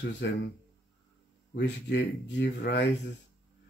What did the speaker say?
To them, which give rise.